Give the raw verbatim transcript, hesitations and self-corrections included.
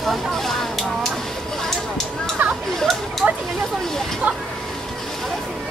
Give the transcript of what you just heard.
我今天就送你。